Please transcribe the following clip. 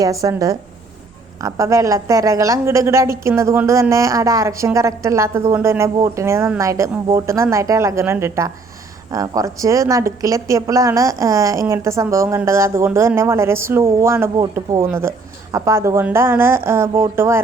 വ്യത്യാസമുണ്ട്. അപ്പോൾ വെള്ളത്തിരകൾ അങ്ങോട്ട് ഇങ്ങോട്ട് അടിക്കുന്നത് കൊണ്ട് തന്നെ ആ ഡയറക്ഷൻ കറക്റ്റ് അല്ലാത്തത് കൊണ്ട് തന്നെ ബോട്ട് നന്നായിട്ട് ഇളകുന്നുണ്ട് കേട്ടോ. കുറച്ച് നടുക്കിലെത്തിയപ്പോഴാണ് ഇങ്ങനത്തെ സംഭവം കണ്ടത്. അതുകൊണ്ട് തന്നെ വളരെ സ്ലോ ആണ് ബോട്ട് പോകുന്നത്. അപ്പോൾ അതുകൊണ്ടാണ് ബോട്ട്.